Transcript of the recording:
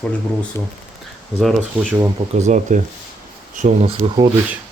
Фальшбрусу. Зараз хочу вам показати, що у нас виходить.